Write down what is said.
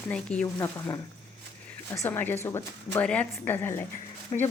नाही की येऊ नका म्हणून. असं माझ्यासोबत बऱ्याचदा झालं आहे. म्हणजे.